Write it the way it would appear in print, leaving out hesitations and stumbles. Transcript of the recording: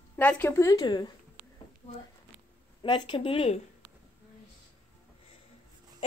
Nice computer. What? Nice computer. Nice.